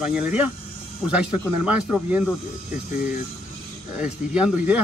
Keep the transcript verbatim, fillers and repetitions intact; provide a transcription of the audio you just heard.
Albañilería, pues ahí estoy con el maestro viendo, este, estudiando ideas.